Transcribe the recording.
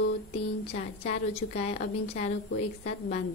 2 3 4, 4 हो चुका है। अब इन चारों को एक साथ बांध।